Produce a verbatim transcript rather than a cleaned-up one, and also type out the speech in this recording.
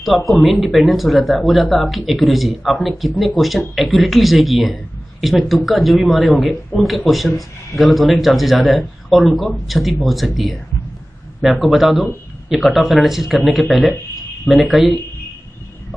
तो आपको main dependence हो जाता है, वो जाता है आपकी एक्यूरेसी, आपने कितने क्वेश्चन एक्यूरेटली सही किए हैं। इसमें तुक्का जो भी मारे होंगे उनके क्वेश्चन गलत होने के चांसेस ज़्यादा है और उनको क्षति पहुंच सकती है। मैं आपको बता दूं, ये cut off analysis करने के पहले मैंने कई।